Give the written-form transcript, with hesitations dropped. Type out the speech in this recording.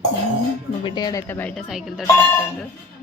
మా బిడ్డగాడైతే బయట సైకిల్ తోటి ఆడుతుండు.